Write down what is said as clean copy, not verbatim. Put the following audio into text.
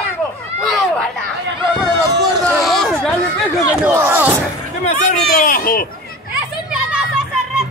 ¡Las cuerdas! ¡Ya le peso, señor! ¡Déjeme hacer mi trabajo! ¡Es un miedoso ese.